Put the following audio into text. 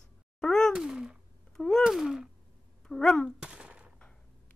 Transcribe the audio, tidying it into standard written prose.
Brum, brum, brum.